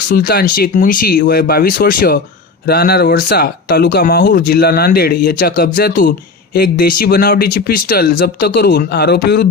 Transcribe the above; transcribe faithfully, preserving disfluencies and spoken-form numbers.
सुलतान शेख मुंशी, वय बावीस वर्ष, राहणार वडसा, तालुका माहूर, जिल्हा नांदेड याच्या कब्जातून एक देशी बनावटीची पिस्टल जप्त करून आरोपीविरुद्ध.